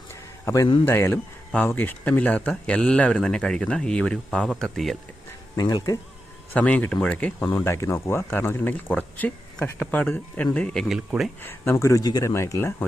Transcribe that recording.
അപ്പോൾ എന്തായാലും പാവക്ക ഇഷ്ടമില്ലാത്ത എല്ലാവരും തന്നെ കഴിക്കുന്ന ഈ ഒരു പാവക്ക തീയൽ നിങ്ങൾക്ക് സമയം കിട്ടുമ്പോഴൊക്കെ ഒന്നുണ്ടാക്കി നോക്കുക. കാരണം വെച്ചിട്ടുണ്ടെങ്കിൽ കുറച്ച് കഷ്ടപ്പാട് ഉണ്ട്, എങ്കിൽ കൂടെ നമുക്ക് രുചികരമായിട്ടുള്ള